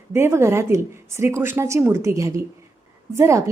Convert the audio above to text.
देवघरातील श्रीकृष्णाची मूर्ती घ्यावी. जर आपल्या